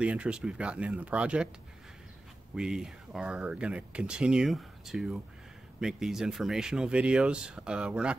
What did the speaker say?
The interest we've gotten in the project. We are going to continue to make these informational videos. We're not